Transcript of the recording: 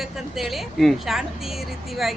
ಅಂತೇಳಿ ಶಾಂತಿ ರೀತಿಯಾಗಿ.